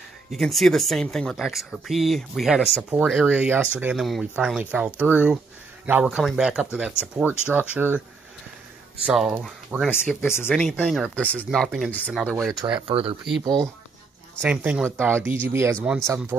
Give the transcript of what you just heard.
You can see the same thing with XRP. We had a support area yesterday, and then when we finally fell through, now we're coming back up to that support structure. So we're going to see if this is anything or if this is nothing and just another way to trap further people. Same thing with DGB has 174.